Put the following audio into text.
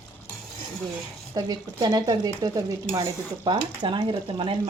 ಇದು ತೆಗೆದಿಟ್ಟು, ತೆನೆ ತೆಗೆದಿಟ್ಟು ತೆಗೆದಿಟ್ಟು ಮಾಡಿದ್ದು ತುಪ್ಪ ಚೆನ್ನಾಗಿರುತ್ತೆ ಮನೇಲಿ.